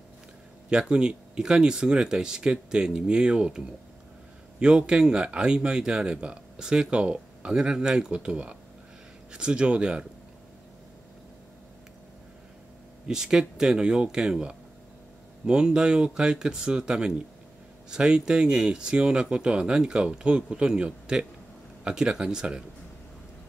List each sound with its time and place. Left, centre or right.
0.7 s speech: centre
13.0 s speech: centre